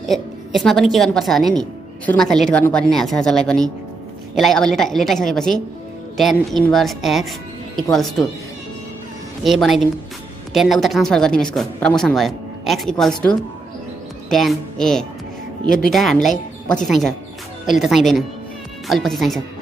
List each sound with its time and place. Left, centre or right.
0.1 s a woman's voice: centre
9.4 s a woman's voice: centre
14.3 s a woman's voice: centre